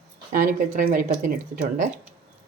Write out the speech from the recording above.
ഞാനിപ്പോൾ ഇത്രയും വലിപ്പത്തിന് എടുത്തിട്ടുണ്ട്.